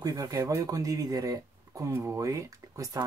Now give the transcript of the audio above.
Qui perché voglio condividere con voi questa